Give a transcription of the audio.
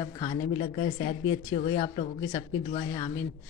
अब खाने भी लग गए, सेहत भी अच्छी हो गई। आप लोगों की सबकी दुआ है, आमीन।